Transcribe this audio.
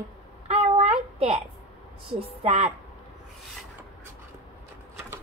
I like this, she said.